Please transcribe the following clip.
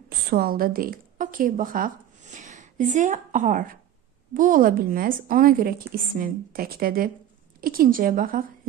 Sualda deyil. Okey, baxaq. They are. Bu ola bilməz. Ona görə ki, ismim təkdədir. İkinciyə baxaq.